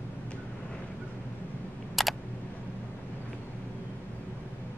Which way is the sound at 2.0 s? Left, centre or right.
Centre.